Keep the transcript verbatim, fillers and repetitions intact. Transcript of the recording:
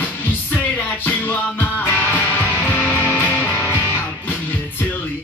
You say that you are mine. I'll be here till the